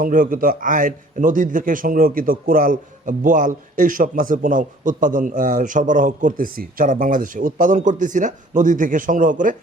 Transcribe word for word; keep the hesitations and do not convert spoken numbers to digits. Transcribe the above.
সংগ্রহকৃত আইড়, নদী থেকে সংগ্রহকৃত কোরাল, বোয়াল, এইসব মাছের পোনাও উৎপাদন সরবরাহ করতেছি সারা বাংলাদেশে। উৎপাদন করতেছি না, নদী থেকে সংগ্রহ করে।